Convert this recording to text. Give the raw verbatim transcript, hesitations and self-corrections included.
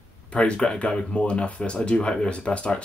Praise Greta Gerwig more than enough for this. I do hope there is a Best Director.